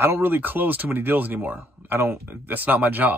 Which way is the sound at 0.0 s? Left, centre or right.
Right.